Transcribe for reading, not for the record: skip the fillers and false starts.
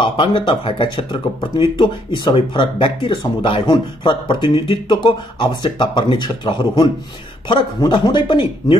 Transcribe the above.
अपाङ्गता भएका क्षेत्रको प्रतिनिधित्व, यी सबै फरक व्यक्ति र समुदाय हुन्। फरक प्रतिनिधित्वको आवश्यकता पर्ने क्षेत्रहरू हुन्। फरक हुँदाहुँदै पनि।